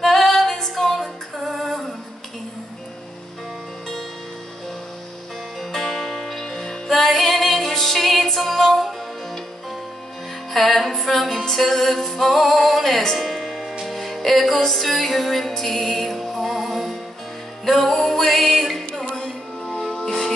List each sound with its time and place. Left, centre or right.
0.0 s female singing: centre
5.6 s music: centre
10.5 s music: centre
19.1 s music: left